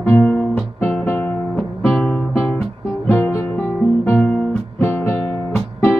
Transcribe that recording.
(no speech)